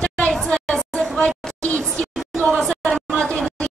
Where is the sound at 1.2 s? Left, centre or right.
Centre.